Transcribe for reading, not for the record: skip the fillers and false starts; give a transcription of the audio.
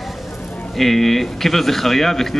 קבר זכריה.